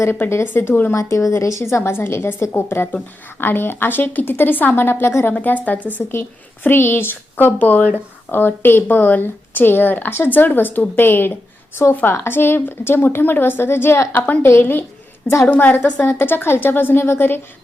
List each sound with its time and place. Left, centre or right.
0.0 s a woman's voice: left
0.9 s a woman's voice: left
5.3 s a woman's voice: left
6.1 s a woman's voice: left